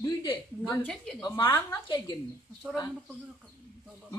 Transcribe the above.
Юйде. Мындан келген эсе? Ма андан келгенме. Сора муну къызы.